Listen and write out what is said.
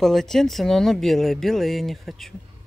Полотенце, но оно белое. Белое я не хочу.